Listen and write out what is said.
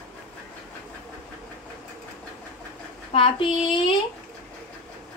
Papi.